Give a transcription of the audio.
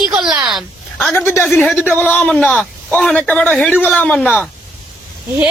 কি করলাম? আগের দুটা আছেন হে দুটা বলো আমার না, ওখানে একটা বেটা হেডি বলে আমার না। হে।